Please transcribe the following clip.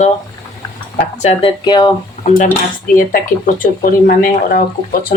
বাচ্চাদেরকেও আমরা মাছ দিয়ে থাকি প্রচুর পরিমাণে, ওরাও খুব পছন্দ।